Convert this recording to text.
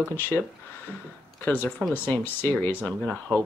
Ship, because they're from the same series, and I'm gonna hope